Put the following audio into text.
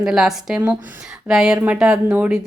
Last time ರಾಯರ ಮಠ ಅದು ನೋಡಿದ್ವಿ.